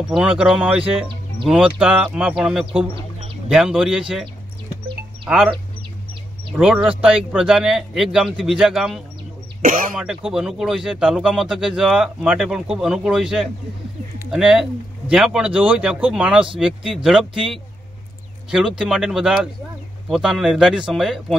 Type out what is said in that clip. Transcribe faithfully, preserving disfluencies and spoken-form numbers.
પૂર્ણ કરવામાં આવે છે. ગુણવત્તામાં પણ અમે ખૂબ ધ્યાન દોરીએ છીએ. આ રોડ રસ્તા એક પ્રજાને એક ગામથી બીજા ગામ જવા માટે ખૂબ અનુકૂળ હોય છે, તાલુકા મથકે જવા માટે પણ ખૂબ અનુકૂળ હોય છે અને જ્યાં પણ જવું હોય ત્યાં ખૂબ માણસ વ્યક્તિ ઝડપથી ખેડૂતથી માંડીને બધા પોતાના નિર્ધારિત સમયે પહોંચી.